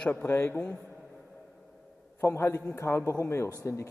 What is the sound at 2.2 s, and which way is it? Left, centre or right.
A man's voice, left.